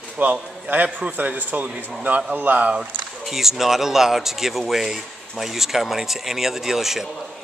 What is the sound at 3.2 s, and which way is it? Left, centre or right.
A man's voice, centre.